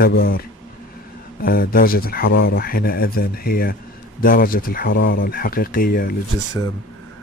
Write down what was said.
درجة الحرارة حينئذ هي درجة الحرارة الحقيقية للجسم.